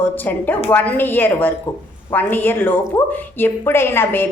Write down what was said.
అంటే 1 ఇయర్ వరకు, 1 ఇయర్ లోపు ఎప్పుడైనా బేబీ.